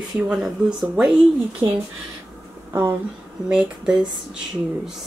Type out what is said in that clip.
If you want to lose weight, you can make this juice.